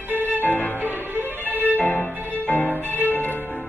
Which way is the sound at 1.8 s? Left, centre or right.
Left.